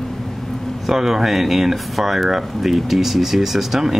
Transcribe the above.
So I'll go ahead and fire up the DCC system.